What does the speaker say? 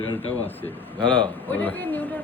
বিড়ালটাও আছে, ধরো। ওইটাকে নিউটার।